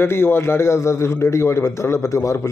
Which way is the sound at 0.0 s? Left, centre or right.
Left.